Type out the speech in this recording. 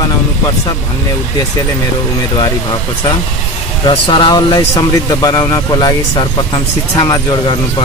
बनाउनुपर्छ भन्ने उद्देश्यले मेरो उम्मेदवारी भएको छ र सरावललाई समृद्ध बनाउनको लागि सर्वप्रथम शिक्षामा जोड गर्नुपर्छ।